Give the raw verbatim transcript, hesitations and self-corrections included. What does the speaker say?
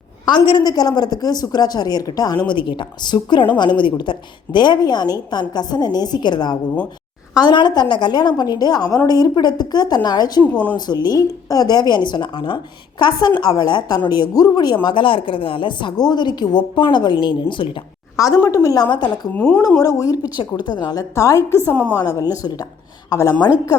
அங்கிருந்து கிளம்புறதுக்கு சுக்கராச்சாரியர்கிட்ட அனுமதி கேட்டான். சுக்கிரனும் அனுமதி கொடுத்தார். தேவயானி தான் கசனை நேசிக்கிறதாகவும் அதனால் தன்னை கல்யாணம் பண்ணிட்டு அவனோட இருப்பிடத்துக்கு தன்னை அழைச்சின்னு போகணும்னு சொல்லி தேவயானி சொன்னான். ஆனால் கசன் அவளை தன்னுடைய குருவுடைய மகளாக இருக்கிறதுனால சகோதரிக்கு ஒப்பானவள் நீனுன்னு சொல்லிட்டான். அது மட்டும் இல்லாமல் தனக்கு மூணு முறை உயிர் பிச்சை கொடுத்ததுனால தாய்க்கு சமமானவள்னு சொல்லிட்டான். அவளை மணுக்க.